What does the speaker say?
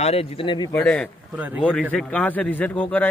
सारे जितने भी पड़े हैं वो रिजेक्ट कहाँ से रिजेक्ट होकर आए?